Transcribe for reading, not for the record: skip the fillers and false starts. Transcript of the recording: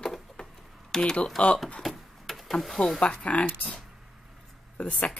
Needle up and pull back out for the second.